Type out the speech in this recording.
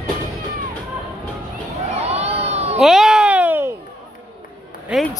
Oh! 8